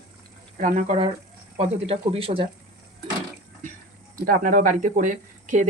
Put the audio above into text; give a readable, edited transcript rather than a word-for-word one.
রান্না করার পদ্ধতিটা খুবই সোজা, এটা আপনারাও বাড়িতে করে খেয়ে।